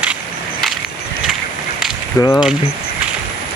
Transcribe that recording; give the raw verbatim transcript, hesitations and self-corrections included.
Grabe.